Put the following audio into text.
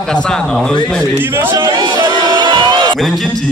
Sana. Mwenyekiti.